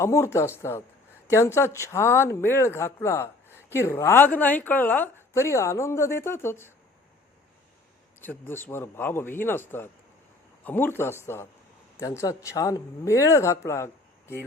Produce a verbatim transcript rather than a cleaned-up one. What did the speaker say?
अमूर्त असतात. त्यांचा छान मेळ घातला की राग नाही कळला तरी आनंद देतातच. शुद्ध स्वर भावविहीन असतात, अमूर्त असतात. त्यांचा छान मेळ घातला. गेला.